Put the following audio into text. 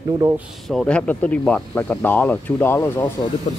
Noodles. So they have the 30 baht, like $1, $2 also, different.